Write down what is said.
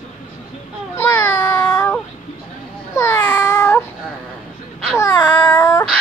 Meow. Meow. Meow.